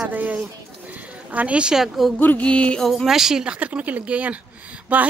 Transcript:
Aan ii sheeg oo gurigii oo meeshii dhakhtarka markii la geeyana baahi.